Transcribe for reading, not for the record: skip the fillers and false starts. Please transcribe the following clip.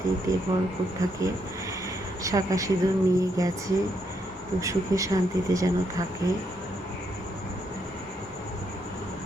ভরপুর থাকে। শাঁখা সিঁদুর নিয়ে গেছে, তো সুখে শান্তিতে যেন থাকে।